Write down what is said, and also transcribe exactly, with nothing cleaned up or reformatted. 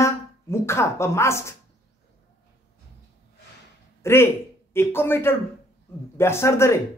ମୁଖା ବା ମାସ୍କ ରେ ଏକ ମିଟର ବ୍ୟାସାର୍ଦ୍ଧରେ।